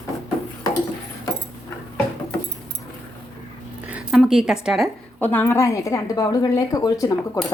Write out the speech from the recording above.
നമുക്ക് ഈ കസ്റ്റാർഡ് ഒന്ന് ആറാനായിട്ട് 2 ബൗളുകളിലേക്ക് ഒഴിച്ച് നമുക്ക് കൊടുക്കാം.